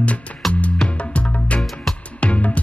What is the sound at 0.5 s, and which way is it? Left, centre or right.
Music, left.